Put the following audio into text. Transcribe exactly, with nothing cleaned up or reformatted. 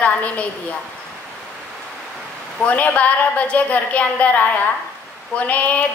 आने नहीं दिया। पौने बारह बजे घर के अंदर आया, पौने।